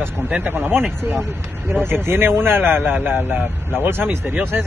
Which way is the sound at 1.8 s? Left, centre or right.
Right.